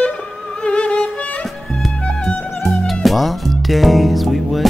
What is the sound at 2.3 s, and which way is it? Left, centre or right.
Music, centre.